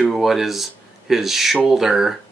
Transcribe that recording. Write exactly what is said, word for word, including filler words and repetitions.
What is his shoulder.